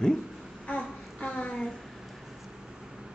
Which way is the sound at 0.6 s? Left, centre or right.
Left.